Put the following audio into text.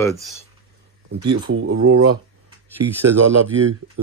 Birds. And beautiful Aurora, she says, I love you.